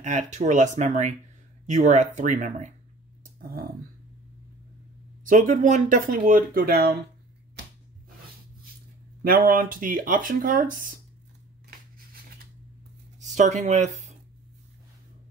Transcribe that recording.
At 2 or less memory, you are at 3 memory. So a good one definitely would go down. Now we're on to the option cards. Starting with